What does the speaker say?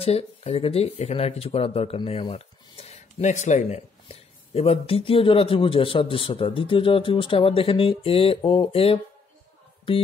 কাজে কাজেই এখানে আর কিছু করার দরকার নেই আমার। নেক্সট লাইনে এবার দ্বিতীয় জোড়া ত্রিভুজের সদৃশ্যতা। দ্বিতীয় জোড়া ত্রিভুজটা আবার দেখে নিই, AOF।